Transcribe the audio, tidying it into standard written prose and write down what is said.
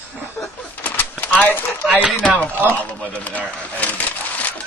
I didn't have a problem with him or anything.